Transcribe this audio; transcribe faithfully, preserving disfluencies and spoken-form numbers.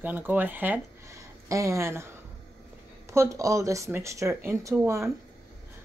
Gonna go ahead and put all this mixture into one.